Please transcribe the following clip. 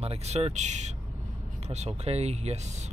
Automatic search, press OK, yes.